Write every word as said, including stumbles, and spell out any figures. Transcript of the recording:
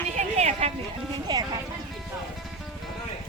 นี่แห้งแท้ครับนี่อันนี้แห้งแท้ครับ